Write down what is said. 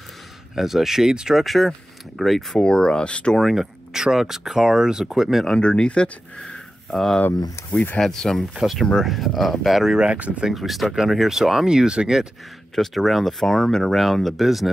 As a shade structure, great for storing trucks, cars, equipment underneath it. We've had some customer battery racks and things we stuck under here, so I'm using it just around the farm and around the business.